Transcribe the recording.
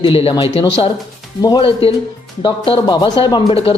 दिलेल्या माहितीनुसार मोहोळ येथील डॉक्टर बाबासाहेब आंबेडकर.